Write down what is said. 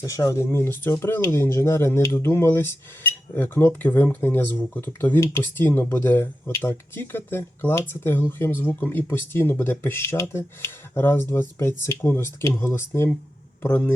Це ще один мінус цього приладу. Інженери не додумались кнопки вимкнення звуку. Тобто він постійно буде отак тікати, клацати глухим звуком і постійно буде пищати раз в 25 секунд ось таким голосним.